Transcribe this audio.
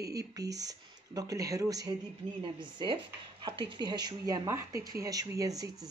Épices. Donc الهروس هذه بنينه بزاف، حطيت فيها شوية ما، حطيت فيها شوية زيت.